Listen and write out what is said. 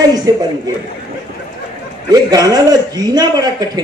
अइसे बन गे। ये गाना ला जीना बड़ा कठिन।